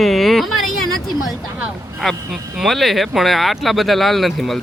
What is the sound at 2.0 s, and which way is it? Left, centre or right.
Speech, centre.